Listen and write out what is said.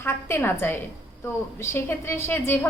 থাকতে না চায়, তো সেক্ষেত্রে সে যেভাবে।